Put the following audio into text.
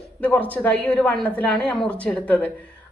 ഇത് കുറച്ച് ഈ ഒരു വണ്ണത്തിലാണ് ഞാൻ മുറിച്ചെടുത്തത്.